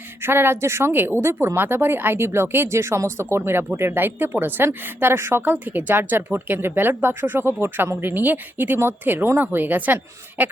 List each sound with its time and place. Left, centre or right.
0.2 s a woman's voice: right